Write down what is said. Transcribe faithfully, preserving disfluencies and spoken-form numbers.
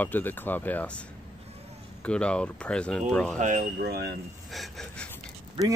Up to the clubhouse. Good old President Brian. All hail Brian. Bring